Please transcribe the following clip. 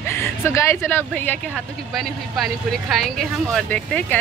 So guys चलो अब भैया के हाथों की बनी हुई पानी पूरी खाएंगे हम और देखते हैं।